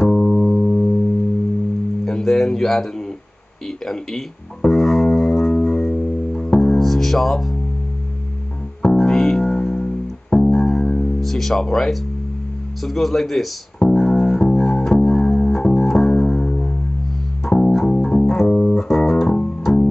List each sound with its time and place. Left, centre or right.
0.0 s music: centre
2.0 s speech: centre
4.6 s music: centre
8.8 s music: centre
11.1 s speech: centre
13.7 s music: centre
17.5 s bass guitar: centre
17.7 s music: centre